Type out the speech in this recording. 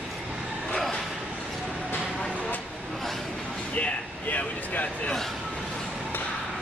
Yeah, we just got to.